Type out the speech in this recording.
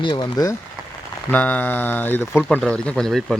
தண்ணியை வந்து நான் இதை ஃபுல் பண்ணுற வரைக்கும் கொஞ்சம் வெயிட் பண்ண.